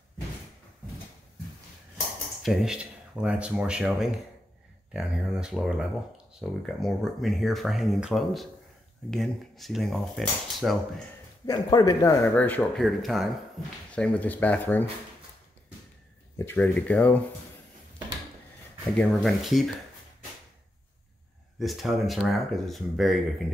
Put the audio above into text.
Finished. We'll add some more shelving down here on this lower level. So we've got more room in here for hanging clothes. Again, ceiling all finished. So we've gotten quite a bit done in a very short period of time. Same with this bathroom. It's ready to go. Again, we're going to keep this tub and surround because it's in very good condition.